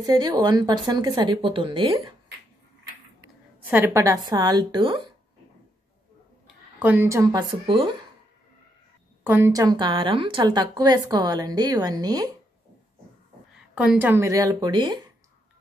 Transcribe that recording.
వేసేది 1 పర్సన్కి సరిపోతుంది. సరిపడా సాల్ట్, కొంచెం పసుపు, కొంచెం కారం, చాలా తక్కువ వేసుకోవాలండి ఇవన్నీ. కొంచెం మిరియాల పొడి.